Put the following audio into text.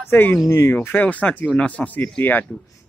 Se ini yo, fè yo santi yo nan sosyete a tou.